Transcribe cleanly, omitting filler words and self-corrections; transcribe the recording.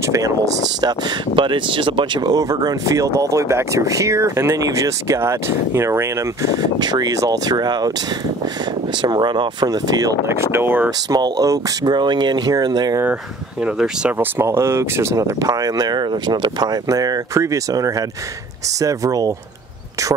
Of animals and stuff, but it's just a bunch of overgrown field all the way back through here, and then you've just got, you know, random trees all throughout, some runoff from the field next door, small oaks growing in here and there. You know, there's several small oaks, there's another pine there, there's another pine there. Previous owner had several